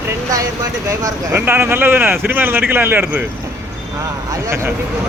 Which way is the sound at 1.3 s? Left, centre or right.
Right.